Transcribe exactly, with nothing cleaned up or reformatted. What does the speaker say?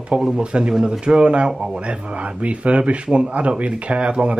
Problem, we'll send you another drone out or whatever, I refurbished one. I don't really care as long as